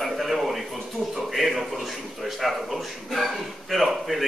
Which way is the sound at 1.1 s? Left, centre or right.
Centre.